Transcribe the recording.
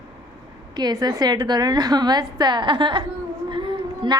केस set करून मस्त.